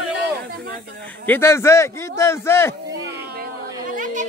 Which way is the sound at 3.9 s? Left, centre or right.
Right.